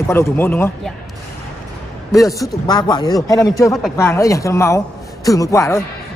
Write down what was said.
Qua đầu thủ môn đúng không? Dạ. Bây giờ sút được 3 quả như thế rồi, hay là mình chơi phát bạch vàng nữa nhỉ cho nó máu. Thử một quả thôi.